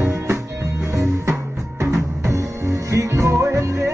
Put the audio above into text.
聞こえて。